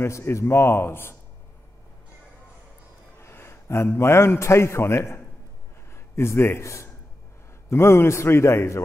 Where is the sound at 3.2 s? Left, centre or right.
Left.